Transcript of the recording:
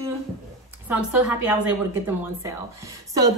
So I'm so happy I was able to get them on sale. So